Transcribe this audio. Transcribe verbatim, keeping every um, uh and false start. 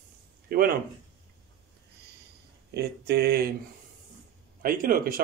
Y bueno, este, ahí creo que ya.